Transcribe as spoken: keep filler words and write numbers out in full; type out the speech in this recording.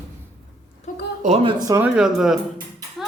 Poco. Ahmet sana geldi.